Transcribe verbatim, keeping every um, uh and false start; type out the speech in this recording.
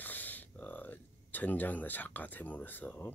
어, 전장나 작가 됨으로써.